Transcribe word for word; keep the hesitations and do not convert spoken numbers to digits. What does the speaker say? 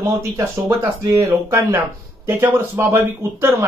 पद्मावतीच्या सोबत असलेल्या लोकांना त्याच्यावर स्वाभाविक उत्तर.